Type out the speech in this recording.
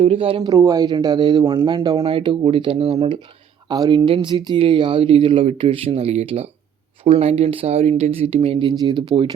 ഒരു കാര്യം പ്രൂവ് ആയിട്ടുണ്ട്, അതായത് one man down ആയിട്ട് കൂടി തന്നെ നമ്മൾ ആ ഒരു ഇൻറ്റൻസിറ്റിയിൽ യാതൊരു രീതിയിലുള്ള വിട്ടുവീഴ്ചയും നൽകിയിട്ടില്ല. ഫുൾ 90 മിനിറ്റ്സ് ആ ഒരു ഇൻറ്റൻസിറ്റി മെയിൻറ്റെയിൻ ചെയ്ത് പോയിട്ടുണ്ട്.